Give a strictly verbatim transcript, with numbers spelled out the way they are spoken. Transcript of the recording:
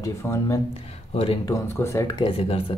जी phone में और ringtones को सेट कैसे कर सकते।